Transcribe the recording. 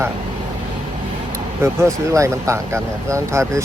Purpose หรืออะไรมันต่างกันเนี่ยเพราะฉะนั้น tire.